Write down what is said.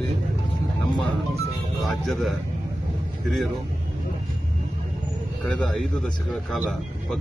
ನಮ್ಮ ರಾಜ್ಯದ ಹಿರಿಯರು ಕಳೆದ 5 ದಶಕಗಳ ಕಾಲ.